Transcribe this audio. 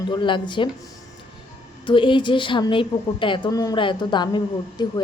লাগছে। তো এই যে সামনে এই পুকুরটা এত নোংরা, এত দামি ভর্তি হয়ে।